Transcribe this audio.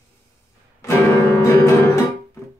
(no speech)